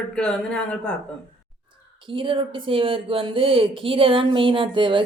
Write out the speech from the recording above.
பொருட்களை வந்து நாங்கள் பார்ப்போம். கீரை ரொட்டி செய்வதற்கு வந்து கீரை தான் மெயினாக தேவை.